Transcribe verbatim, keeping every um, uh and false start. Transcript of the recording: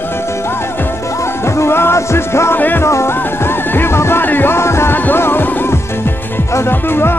The rush is coming on. Hear my body all night long. Another rush.